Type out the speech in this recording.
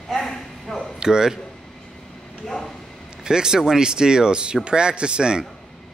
Good. Fix it when he steals. You're practicing.